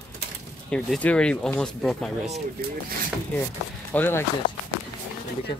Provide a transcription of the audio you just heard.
Here, this dude already almost broke my wrist. Here, hold it like this. And be careful.